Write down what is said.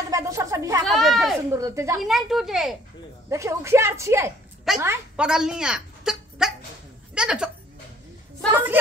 देबै, दोसर से बियाह कर देबै, फेर सिंदूर देतै। जा। ई नहीं टूटे। देखियौ उखियार छियै। पगल निया दे दे।